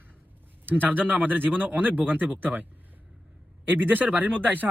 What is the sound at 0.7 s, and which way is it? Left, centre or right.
Speech, right.